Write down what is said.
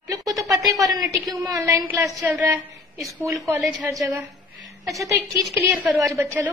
लोग को तो पता है कोरोना युग में ऑनलाइन क्लास चल रहा है, स्कूल कॉलेज हर जगह। अच्छा तो एक चीज क्लियर करो आज बच्चा लोग।